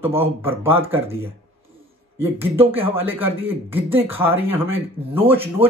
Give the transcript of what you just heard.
तबाह बर्बाद कर दिया। ये गिद्धों के हवाले कर दिए, गिद्धें खा रही हैं हमें नोच नोच।